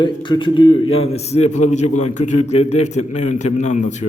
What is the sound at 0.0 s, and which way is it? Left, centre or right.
Speech, centre.